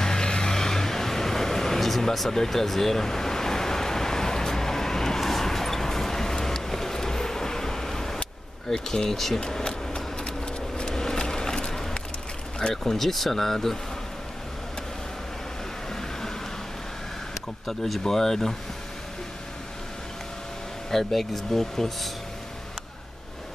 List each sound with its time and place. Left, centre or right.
0.0 s vehicle: left
8.6 s speech: centre
9.1 s speech: centre
9.4 s a sound: left
12.8 s speech: centre
15.9 s vehicle: centre
17.6 s speech: centre
20.9 s speech: centre